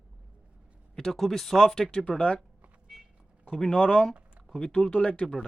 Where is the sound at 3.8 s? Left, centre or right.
Left.